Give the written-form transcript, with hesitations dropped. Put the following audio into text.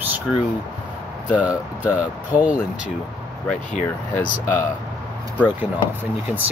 Screw the pole into right here has broken off, and you can see.